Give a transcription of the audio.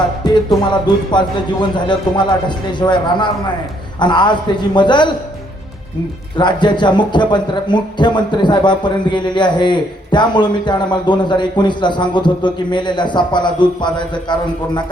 ते तुम्हाला दूध पाजलं जीवन झालं तुम्हाला ढसल्याशिवाय राहणार नाही. आणि आज त्याची मजल राज्याच्या मुख्यमंत्री साहेबांपर्यंत गेलेली आहे. त्यामुळे मी त्यांना मला 2019ला सांगत होतो की मेलेल्या सापाला दूध पाजायचं कारण करू नका.